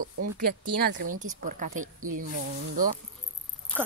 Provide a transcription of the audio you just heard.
Un piattino, altrimenti sporcate il mondo.